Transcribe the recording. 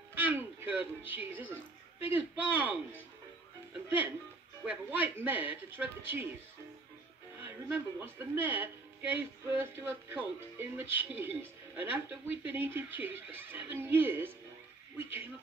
Hand-curdled cheeses as big as barns. And then we have a white mare to tread the cheese. I remember once the mare gave birth to a colt in the cheese, and after we'd been eating cheese for 7 years, we came